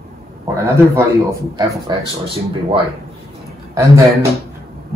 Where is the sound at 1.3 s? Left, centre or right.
Centre.